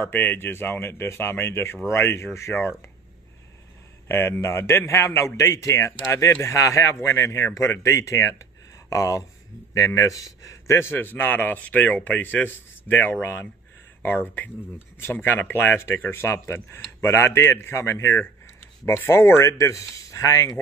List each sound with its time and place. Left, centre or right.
0.0 s a man's voice: left
4.1 s a man's voice: left